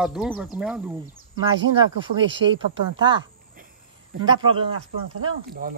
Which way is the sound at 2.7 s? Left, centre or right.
Centre.